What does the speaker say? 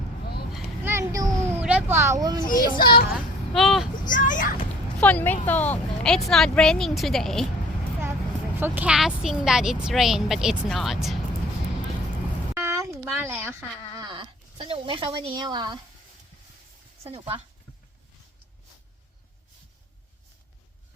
มันดูได้เปล่าว่ามันกี่องศา โอ้ฝนไม่ตก It's not raining today. Forecasting that it's rain, but it's not. ถึงบ้านแล้วค่ะ สนุกไหมคะวันนี้วะสนุกปะ?